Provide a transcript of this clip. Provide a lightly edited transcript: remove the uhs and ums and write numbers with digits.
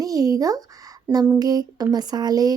ಈಗ ನಮಗೆ ಮಸಾಲೆ.